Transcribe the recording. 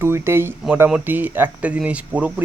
টুইটেই মোটামুটি একটা জিনিস পুরোপুরি।